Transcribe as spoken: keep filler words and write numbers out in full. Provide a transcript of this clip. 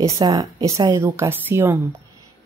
Esa, esa educación.